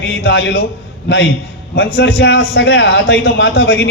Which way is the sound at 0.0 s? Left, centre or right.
Left.